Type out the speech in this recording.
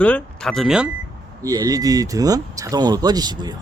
닫으면 이 LED 등은 자동으로 꺼지시고요.